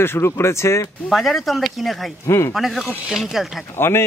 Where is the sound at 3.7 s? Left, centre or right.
Left.